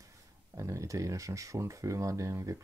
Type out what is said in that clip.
Einem italienischen Schundfilmer, den wir